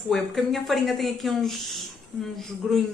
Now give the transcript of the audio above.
Eu, porque a minha farinha tem aqui uns grunhos.